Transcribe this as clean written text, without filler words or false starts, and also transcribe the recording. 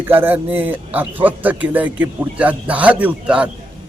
अधिकाऱ्यांनी आश्वस्त केलंय की पुढच्या 10 दिवसात.